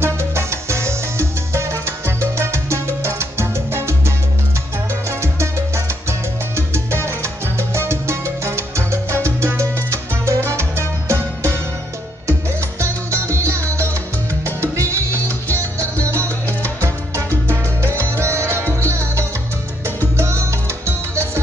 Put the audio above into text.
Estando a mi lado, fingías darme amor, pero era burlado con tu desamor.